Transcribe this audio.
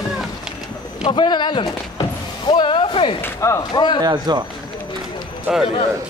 فين المعلم؟ خويا فين؟ يا زو. هاني هاني.